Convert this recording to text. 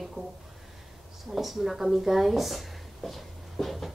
Ko. So, alis muna kami, guys.